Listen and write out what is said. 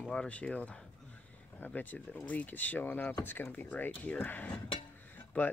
Watershield. I bet you the leak is showing up. It's going to be right here. But